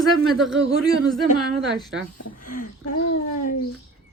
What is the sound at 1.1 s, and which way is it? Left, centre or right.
Speech, centre.